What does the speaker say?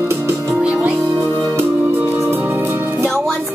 Really? No one's